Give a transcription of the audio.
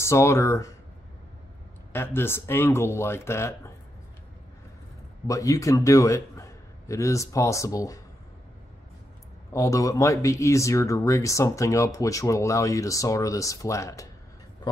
Solder at this angle like that, but you can do it. It is possible. Although it might be easier to rig something up which would allow you to solder this flat.